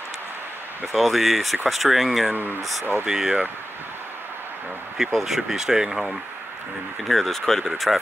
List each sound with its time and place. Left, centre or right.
0.9 s speech: centre
2.3 s speech: right
3.1 s speech: centre
4.9 s speech: centre